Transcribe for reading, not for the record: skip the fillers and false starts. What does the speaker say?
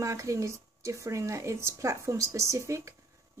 Marketing is different in that it's platform specific.